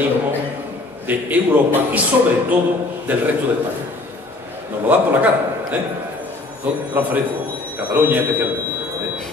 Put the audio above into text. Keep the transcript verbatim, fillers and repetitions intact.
De Europa y sobre todo del resto de España. Nos lo dan por la cara, ¿eh? Son transferencias, Cataluña especialmente, ¿eh?